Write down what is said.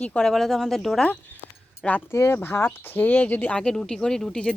কী করে বলো তো আমাদের ডোরা? রাত্রে ভাত খেয়ে যদি আগে রুটি করি, রুটি যদি।